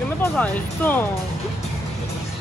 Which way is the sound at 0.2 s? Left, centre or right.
Centre.